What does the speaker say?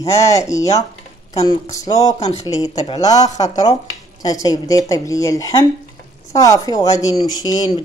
نهائية. كنقصلو كنخليه يطيب على خاطرو حتى تيبدا يطيب ليا اللحم صافي. وغادي نمشي.